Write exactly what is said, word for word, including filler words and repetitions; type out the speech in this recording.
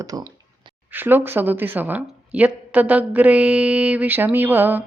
होतो. श्लोक सदोतीसावा. यत्तदग्रे विषमिव.